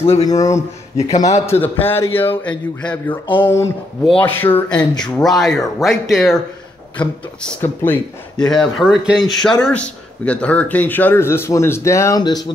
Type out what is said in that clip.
Living room. You come out to the patio and you have your own washer and dryer right there. It's complete. You have hurricane shutters. We got the hurricane shutters. This one is down. This one.